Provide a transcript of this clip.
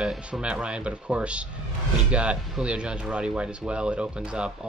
For Matt Ryan, but of course, when you've got Julio Jones and Roddy White as well, it opens up